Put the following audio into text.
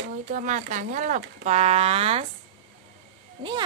Oh, itu matanya lepas. Ini.